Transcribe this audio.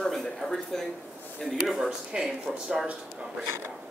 That everything in the universe came from stars breaking down.